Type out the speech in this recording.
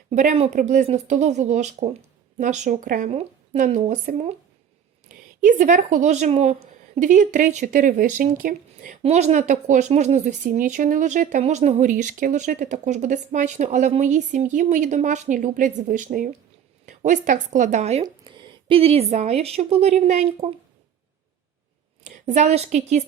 Беремо приблизно столову ложку нашого крему, наносимо і зверху ложимо 2, 3, 4 вишеньки. Можна також, можна зовсім нічого не ложити, а можна горішки ложити, також буде смачно, але в моїй сім'ї мої домашні люблять з вишнею. Ось так складаю, підрізаю, щоб було рівненько. Залишки тіста.